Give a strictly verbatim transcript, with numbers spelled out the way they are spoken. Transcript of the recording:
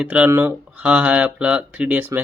मित्रांनो, हा आहे आपला three D S.